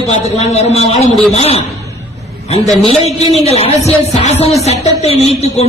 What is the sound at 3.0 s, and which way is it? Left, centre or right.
A man's voice, left.